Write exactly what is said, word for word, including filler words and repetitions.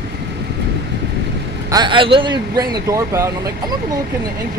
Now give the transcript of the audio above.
I, I literally rang the doorbell and I'm like, I'm gonna look in the engine.